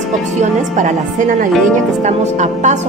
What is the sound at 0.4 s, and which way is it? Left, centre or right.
A woman's voice, right.